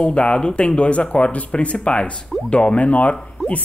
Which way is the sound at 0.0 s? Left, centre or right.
Left.